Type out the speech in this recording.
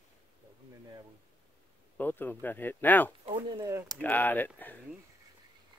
Both of them got hit. Now. Got it.